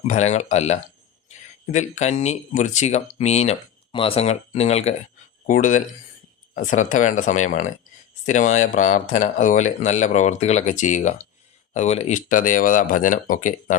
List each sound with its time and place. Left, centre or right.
0.1 s speech: left